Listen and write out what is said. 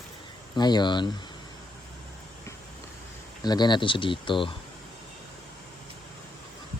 Ngayon, ilagay natin siya dito.